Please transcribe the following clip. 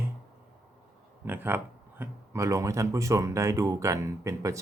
นะครับ มาลงให้ท่านผู้ชมได้ดูกันเป็นประจำ